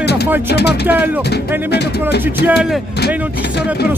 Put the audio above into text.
Falce e martello e nemmeno con la CGIL e non ci sarebbero.